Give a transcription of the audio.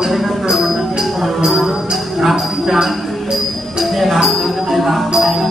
ไม่นานๆนะพี่ รักพี่จ๊ะ ไม่รักแล้วจะไปรักใคร